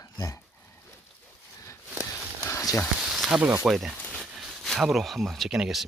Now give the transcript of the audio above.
네. 제가 삽을 갖고 와야 돼. 삽으로 한번 벗겨내겠습니다.